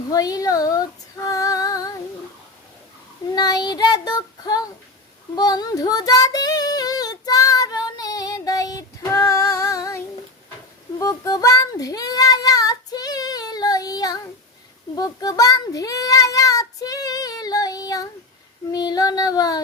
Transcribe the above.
হইল ছাই। নাই রে দুঃখ বন্ধু যদি চরণে দেই ঠাই। বুক বান্ধিয়া আছি লইয়া, বুক বান্ধিয়া আছি লইয়া মিলন।